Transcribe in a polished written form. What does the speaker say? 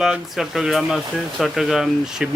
চট্টগ্রাম আছে, চট্টগ্রাম শিব।